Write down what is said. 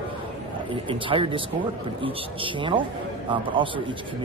Entire Discord, but each channel, but also each community.